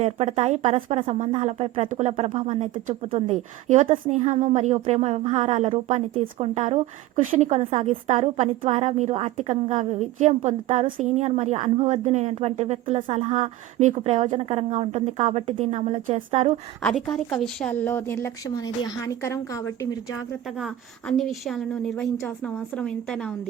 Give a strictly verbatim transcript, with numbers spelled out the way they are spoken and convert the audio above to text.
ఏర్పడతాయి. పరస్పర సంబంధాలపై ప్రతికూల ప్రభావాన్ని అయితే చూపుతుంది. యువత స్నేహము మరియు ప్రేమ వ్యవహారాల రూపాన్ని తీసుకుంటారు. కృషిని కొనసాగిస్తారు. పని ద్వారా మీరు ఆర్థికంగా విజయం పొందుతారు. సీనియర్ మరియు అనుభవజ్ఞులైనటువంటి వ్యక్తుల సలహా మీకు ప్రయోజనకరంగా ఉంటుంది కాబట్టి దీన్ని అమలు చేస్తారు. అధికారిక విషయాల్లో నిర్లక్ష్యం అనేది హానికరం కాబట్టి మీరు జాగ్రత్తగా అన్ని విషయాలను నిర్వహించాల్సిన అవసరం ఎంతైనా ఉంది.